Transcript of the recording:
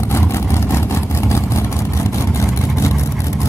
(no speech)